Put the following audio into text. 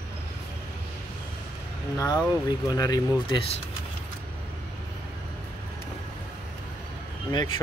Now we're gonna remove this. Make sure.